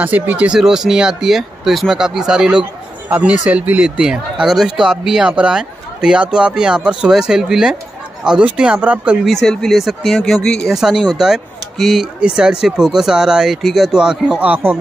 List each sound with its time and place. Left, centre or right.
0.0 s speech: centre
0.6 s speech: centre
9.2 s speech: centre
10.7 s speech: centre
14.5 s speech: right